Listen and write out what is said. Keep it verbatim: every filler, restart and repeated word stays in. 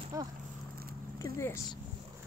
Oh, look at this.